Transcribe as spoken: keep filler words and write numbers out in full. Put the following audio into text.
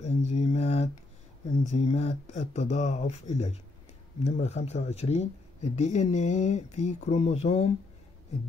انزيمات انزيمات التضاعف إليه. نمرة خمسة وعشرين، ال DNA في كروموزوم.